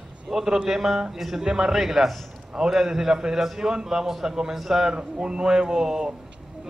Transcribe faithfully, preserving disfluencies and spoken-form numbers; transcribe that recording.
Otro tema es el tema reglas. Ahora desde la Federación vamos a comenzar un nuevo